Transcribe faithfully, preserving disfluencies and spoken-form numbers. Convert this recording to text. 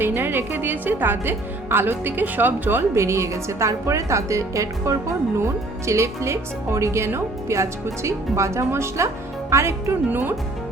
Strainer রেখে দিয়েছি, তাতে আলুর থেকে সব জল বেরিয়ে গেছে। তারপরে তাতে অ্যাড করব নুন, chilli flakes, oregano, পেঁয়াজ কুচি, ভাজা মশলা আর একটু নুন।